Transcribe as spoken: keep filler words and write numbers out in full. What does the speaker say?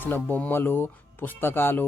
బొమ్మలు, పుస్తకాలు.